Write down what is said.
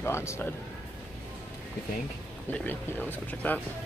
Got instead. You think? Maybe. Yeah, let's go check that.